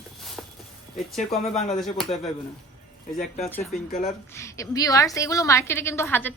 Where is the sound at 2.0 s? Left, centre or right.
Centre.